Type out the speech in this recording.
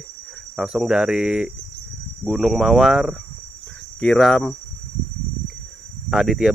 Langsung dari Gunung Mawar, Kiram, Aditya.